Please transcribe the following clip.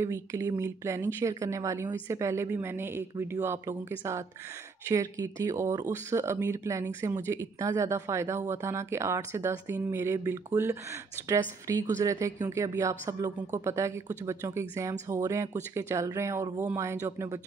Week के लिए meal planning share करने वाली हूँ। इससे पहले भी मैंने एक वीडियो आप लोगों के साथ शेयर की थी और उस मील प्लानिंग से मुझे इतना ज़्यादा फ़ायदा हुआ था ना कि 8 से 10 दिन मेरे बिल्कुल स्ट्रेस फ्री गुजरे थे, क्योंकि अभी आप सब लोगों को पता है कि कुछ बच्चों के एग्ज़ाम्स हो रहे हैं, कुछ के चल रहे हैं और वो माएँ जो अपने बच्चों